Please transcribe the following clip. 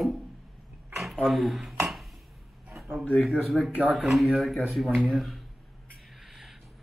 आलू। अब देखते हैं इसमें क्या कमी है, कैसी बनी है।